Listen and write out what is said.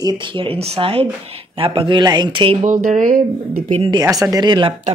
Eat here inside. Naa pa gyuy laing table dire, depende asa dire laptop.